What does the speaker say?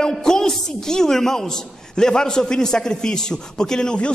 Conseguiu, irmãos, levar o seu filho em sacrifício? Porque ele não viu.